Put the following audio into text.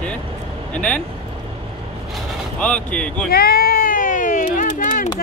Okay, and then okay, good. Yay! Well done.